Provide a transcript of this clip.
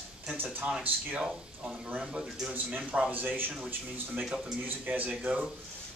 Pentatonic scale on the marimba. They're doing some improvisation, which means to make up the music as they go.